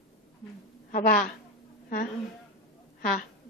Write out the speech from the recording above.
好不好？啊，好。